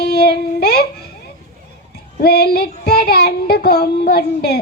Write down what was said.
ഉണ്ട്, വെളുത്ത രണ്ട് കൊമ്പുണ്ട്.